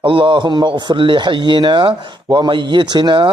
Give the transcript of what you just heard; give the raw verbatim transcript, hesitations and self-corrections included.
അല്ലാഹുമ്മ ഗ്ഫിർ ലി ഹയ്യിനാ വമയ്യിതിനാ.